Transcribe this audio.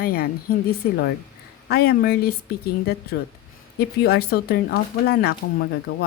Yan, hindi si Lord. I am merely speaking the truth. If you are so turned off, wala na akong magagawa.